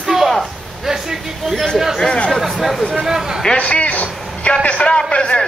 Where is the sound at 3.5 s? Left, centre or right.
Left.